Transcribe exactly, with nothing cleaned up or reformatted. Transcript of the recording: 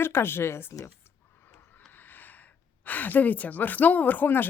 Четвірка жезлів. Дивіться, знову Верховна.